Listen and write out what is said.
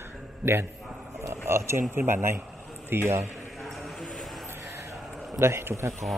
Đèn ở trên phiên bản này thì đây chúng ta có.